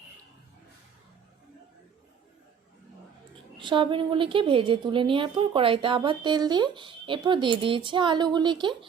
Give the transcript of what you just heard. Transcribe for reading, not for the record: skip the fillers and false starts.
সয়াবিনগুলিকে ভেজে তুলে নেওয়ার পর কড়াইতে আবার তেল দিয়ে এরপর দিয়ে দিয়েছি আলুগুলিকে।